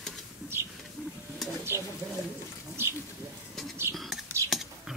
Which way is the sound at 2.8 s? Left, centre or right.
Right.